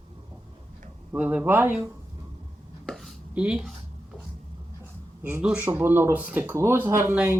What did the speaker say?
Виливаю і жду, щоб воно розтеклось гарненько.